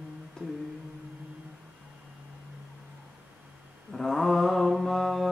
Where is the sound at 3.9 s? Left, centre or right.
Centre.